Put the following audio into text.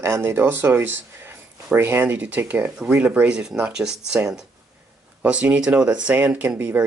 And it also is very handy to take a real abrasive, not just sand. Also, you need to know that sand can be very